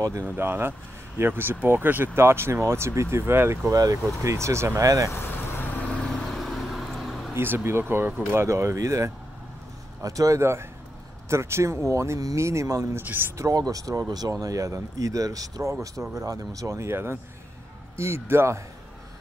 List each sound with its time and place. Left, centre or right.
0.2 s speech: right
2.1 s speech: right
3.7 s speech: right
4.2 s speech: right
4.8 s speech: right
5.1 s vehicle: left
5.8 s vehicle: centre
6.3 s vehicle: centre
7.3 s speech: right
10.4 s speech: right
13.0 s speech: right
13.4 s speech: right
15.8 s speech: right